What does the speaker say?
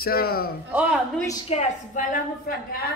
Tchau. Ó, não esquece, vai lá no Fragata.